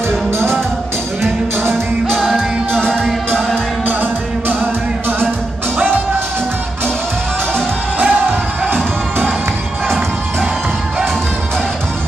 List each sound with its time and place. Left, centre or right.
2.0 s music: centre
3.8 s music: right
5.8 s music: right
8.0 s music: right